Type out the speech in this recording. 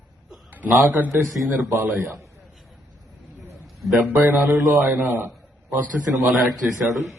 నాకంటే సీనియర్ బాలయ్య. 74లో ఆయన ఫస్ట్ సినిమాలో యాక్ట్ చేశాడు.